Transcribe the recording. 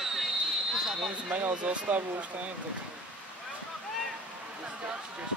Zmenil zostavu, už to nie je tak.